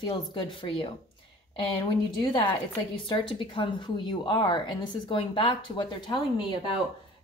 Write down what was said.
Feels good for you. And when you do that, it's like you start to become who you are. And this is going back to what they're telling me about.